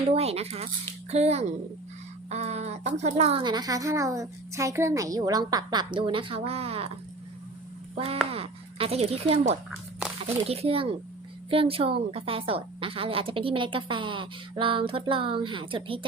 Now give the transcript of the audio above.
ด้วยนะคะ เครื่อง ต้องทดลองอะนะคะ ถ้าเราใช้เครื่องไหนอยู่ลองปรับดูนะคะว่า อาจจะอยู่ที่เครื่องบด อาจจะอยู่ที่เครื่องชงกาแฟสดนะคะ หรืออาจจะเป็นที่เมล็ดกาแฟ ลองทดลองหาจุดให้เจอ